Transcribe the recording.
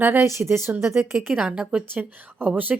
আপনারা এই শীতের সন্ধ্যাতে কে কী রান্না করছেন অবশ্যই।